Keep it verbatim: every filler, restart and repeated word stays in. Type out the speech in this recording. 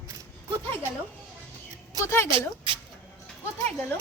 কোথায় গেল? কোথায় গেল? কোথায় গেল?